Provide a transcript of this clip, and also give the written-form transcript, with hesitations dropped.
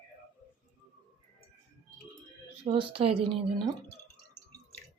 ಸೋಸ್ತಾ ಇದ್ದೀನಿ ಇದನ್ನು.